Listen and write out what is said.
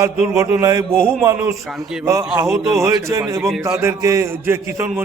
দুর্ঘটনায় বহু মানুষ আহত হয়েছেন এবং তাদেরকে যে কিশনগঞ্জ।